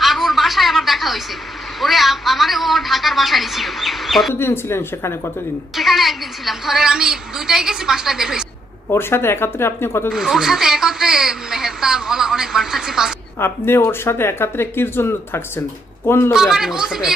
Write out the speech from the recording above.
আর ওর বাসায় আমার দেখা হয়েছে, ওরে আমারে ও ঢাকার বাসায় নিছিল। কতদিন ছিলেন সেখানে? কতদিন? সেখানে একদিন ছিলাম, ধরেন আমি 2টায় গেছি, 5টায় বের হয়েছি। ওর সাথে একাত্রে আপনি কতদিন ছিলেন? ওর সাথে একত্রে তা অনেকবার থাকছি, 5। আপনি ওর সাথে একাত্রে কির জন্য থাকছেন? কোন লোভে আপনি ওর সাথে?